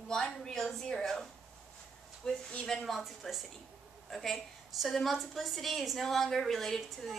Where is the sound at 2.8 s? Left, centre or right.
Centre.